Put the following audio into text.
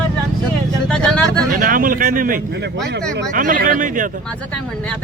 जानती है, जनता जनार्दन. नाही, आम्हाला काय नाही माहिती, आम्हाला काय माहिती आता. माझं काय म्हणणं आहे आता.